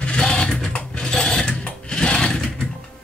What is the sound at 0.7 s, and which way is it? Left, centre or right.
Sewing machine, centre.